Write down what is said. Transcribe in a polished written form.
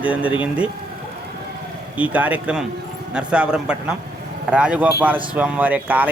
జరిగింది. ఈ కార్యక్రమం నర్సాపురం పట్టణం రాజగోపాలస్వామి వారి యొక్క ఆలయం.